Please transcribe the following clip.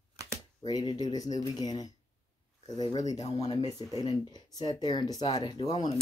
Ready to do this new beginning. Because they really don't want to miss it. They didn't sat there and decided, do I want to